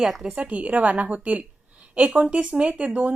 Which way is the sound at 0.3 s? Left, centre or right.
Right.